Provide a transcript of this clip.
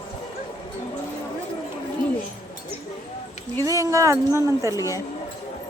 இது எங்க? அதுன்னு தெரியலையே.